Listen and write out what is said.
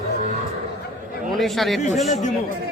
19 আর 21।